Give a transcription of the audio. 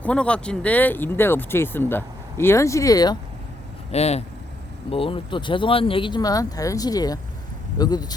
코너 각지인데 임대가 붙여 있습니다. 이 현실이에요. 예. 뭐 오늘 또 죄송한 얘기지만 다 현실이에요. 여기도.